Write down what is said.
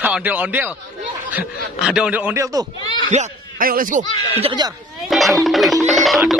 Ondel-ondel. Ada ondel-ondel tuh. Lihat, ayo let's go. Kejar-kejar. Ayo, wih, ada.